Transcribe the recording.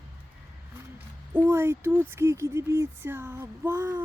Ой, тут скільки, дивіться! Вау!